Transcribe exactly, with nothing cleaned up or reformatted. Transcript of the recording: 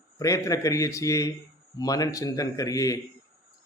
પ્રયત્ન કરીએ છીએ, મનન ચિંતન કરીએ.